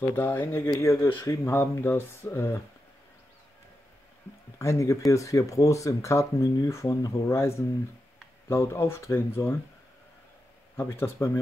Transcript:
So, da einige hier geschrieben haben, dass einige PS4 Pros im Kartenmenü von Horizon laut aufdrehen sollen, habe ich das bei mir.